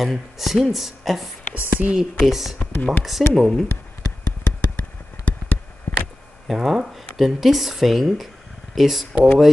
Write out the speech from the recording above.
And since FC is maximum, yeah, then this thing is always